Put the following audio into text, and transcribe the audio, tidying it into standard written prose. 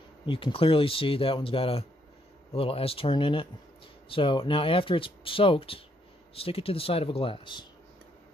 You can clearly see that one's got a little S-turn in it. So now after it's soaked, stick it to the side of a glass.